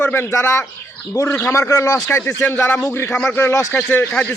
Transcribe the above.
করবেন। যারা গরুর খামার করে লস খাইতেছেন, যারা মুরগির খামার করে লস খাইতেছেন।